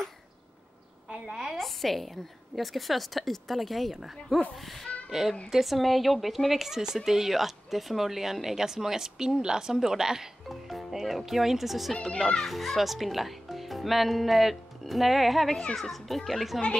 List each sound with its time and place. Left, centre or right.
1.0 s a sound: right
1.3 s a sound: centre
1.6 s a woman's voice: centre
10.5 s speech: centre
12.2 s a child's voice: centre
12.4 s a child's voice: centre